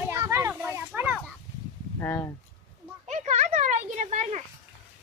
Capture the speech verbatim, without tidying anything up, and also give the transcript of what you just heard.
ஆ. ஏய், காது வர வைக்கிற பாருங்க.